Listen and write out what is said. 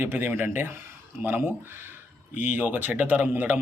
చెప్పేది ఏమిటంటే, మనము ఈ ఒక చెడ్డతరం ముందట.